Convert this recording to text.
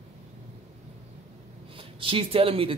She's telling me to